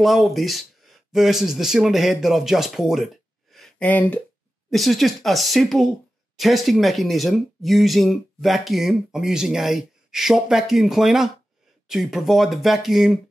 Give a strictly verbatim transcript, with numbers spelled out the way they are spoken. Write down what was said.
Flow of this versus the cylinder head that I've just ported. And this is just a simple testing mechanism using vacuum. I'm using a shop vacuum cleaner to provide the vacuum.